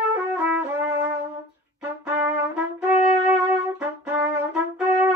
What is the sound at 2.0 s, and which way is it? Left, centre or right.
Music, centre.